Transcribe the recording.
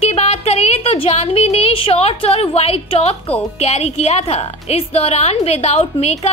की बात करें तो जाह्नवी ने शॉर्ट्स और व्हाइट टॉप को कैरी किया था। इस दौरान विदाउट मेकअप।